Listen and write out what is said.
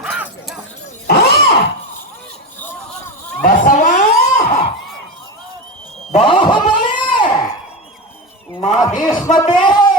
Basava Baahubali Mahishmati.